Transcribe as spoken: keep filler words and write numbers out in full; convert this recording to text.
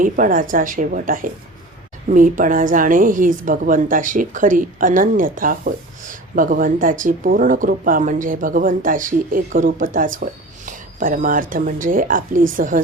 मीपणाचा शेवट आहे. मीपणा जाणे हीच भगवंताशी खरी अनन्यता होय. भगवंताची पूर्ण कृपा म्हणजे भगवंताशी एकरूपताच होय. परमार्थ म्हणजे आपली सहज.